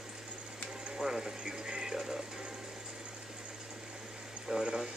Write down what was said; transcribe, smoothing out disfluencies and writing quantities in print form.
Why don't you shut up? No, I don't.